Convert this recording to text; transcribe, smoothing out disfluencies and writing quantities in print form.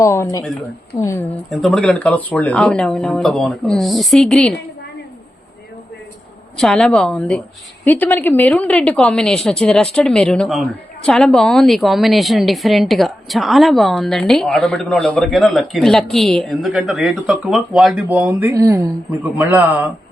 బాగున్నాయి. ఇదిగోండి. ఎంత మటుకు ఇలాంటి కలర్స్ చూడలేదు. అంత బాగున్నాయి colours. Sea green చాలా బాగుంది. విత్ మనకి maroon red combination వచ్చింది, రస్టెడ్ మెరూన్. చాలా బాగుంది ఈ కాంబినేషన్, డిఫరెంట్ గా చాలా బాగుందండి. ఆర్డర్ పెట్టుకున్న వాళ్ళు ఎవరికైనా లక్కీ. లక్కీ. ఎందుకంటే రేటు తక్కువ, క్వాలిటీ బాగుంది. మీకు మళ్ళా.